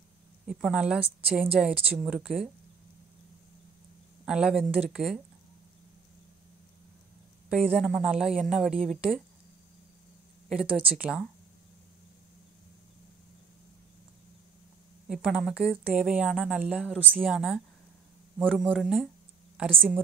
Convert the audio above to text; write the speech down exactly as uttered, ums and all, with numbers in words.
இப்போ நல்லா சேஞ்ச் ஆயிடுச்சு, முறுக்கு நல்லா வெந்திருக்கு. இப்போ இதை நம்ம நல்லா எண்ணெய் வடிய விட்டு எடுத்து வச்சுக்கலாம். இப்போ நமக்கு தேவையான நல்ல ருசியான மொறுமொறுன்னு அரிசி முறுக்கு.